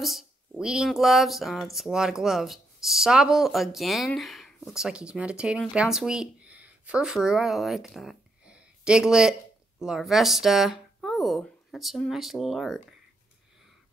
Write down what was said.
Weeding gloves. It's a lot of gloves. Sobble again. Looks like he's meditating. Bounce Wheat. Furfrou, I like that. Diglett. Larvesta. Oh, that's a nice little art.